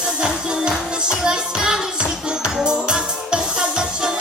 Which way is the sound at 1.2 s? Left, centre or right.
Centre.